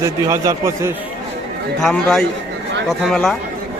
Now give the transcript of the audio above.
2025 Dhamrai রথমেলা।